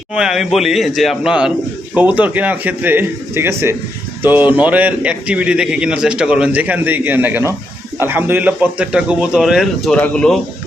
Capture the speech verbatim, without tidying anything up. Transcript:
সময় আমি বলি যে আপনার কবুতর কেনার ক্ষেত্রে, ঠিক আছে, তো নরের অ্যাক্টিভিটি দেখে কেনার চেষ্টা করবেন যেখান থেকে কেনেন না কেন। আলহামদুলিল্লাহ, প্রত্যেকটা কবুতরের জোড়াগুলো।